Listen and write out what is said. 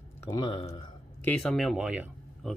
咁啊，機芯一模一樣。